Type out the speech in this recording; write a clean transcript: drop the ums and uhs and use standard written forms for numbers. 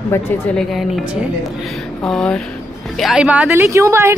बच्चे चले गए नीचे। और इमाद अली क्यों बाहर?